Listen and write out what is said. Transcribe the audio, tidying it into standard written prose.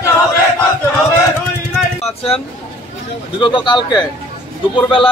আছেন। বিগত কালকে দুপুরবেলা।